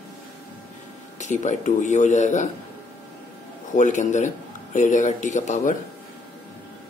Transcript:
3/2 ये हो जाएगा होल के अंदर है, और ये हो जाएगा टी का पावर।